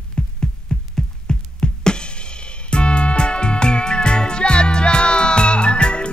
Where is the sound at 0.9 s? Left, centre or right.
Centre.